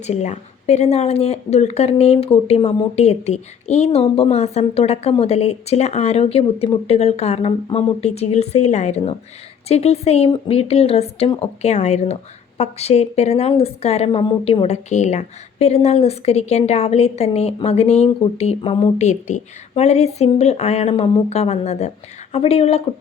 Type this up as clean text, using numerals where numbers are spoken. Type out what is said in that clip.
ില്ല. പെരുന്നാളിന് ദുൽഖറിനെയും കൂട്ടി മമ്മൂട്ടി എത്തി. ഈ നോമ്പ് മാസം തുടക്കം മുതലേ ചില ആരോഗ്യ ബുദ്ധിമുട്ടുകൾ കാരണം മമ്മൂട്ടി ചികിത്സയിലായിരുന്നു. ചികിത്സയും വീട്ടിൽ റെസ്റ്റും ഒക്കെ ആയിരുന്നു. പക്ഷേ പെരുന്നാൾ നിസ്കാരം മമ്മൂട്ടി മുടക്കിയില്ല. പെരുന്നാൾ നിസ്കരിക്കാൻ രാവിലെ തന്നെ മകനെയും കൂട്ടി മമ്മൂട്ടി എത്തി. വളരെ സിമ്പിൾ ആയാണ് മമ്മൂക്ക വന്നത്. അവിടെയുള്ള.